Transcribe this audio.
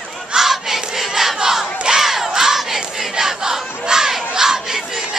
Up into the ball, go! Up into the ball, fight! Up into